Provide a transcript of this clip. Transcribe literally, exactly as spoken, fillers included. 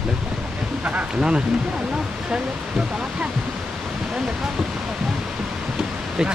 Nó nè.